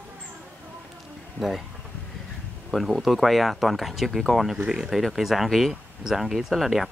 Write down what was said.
Đây, phần gỗ tôi quay toàn cảnh chiếc ghế con này, quý vị thấy được cái dáng ghế rất là đẹp.